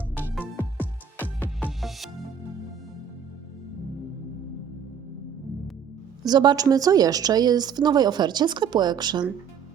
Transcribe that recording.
Zobaczmy, co jeszcze jest w nowej ofercie sklepu Action.